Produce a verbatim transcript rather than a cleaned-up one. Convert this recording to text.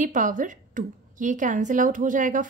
power two, ये cancel out हो जाएगा।